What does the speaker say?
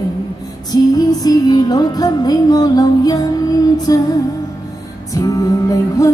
似是月老给你我留印象，情人离去。